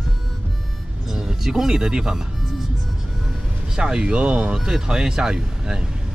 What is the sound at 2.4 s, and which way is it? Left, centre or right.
Music, centre.